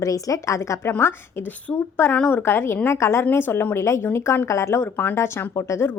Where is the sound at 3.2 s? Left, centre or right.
Left.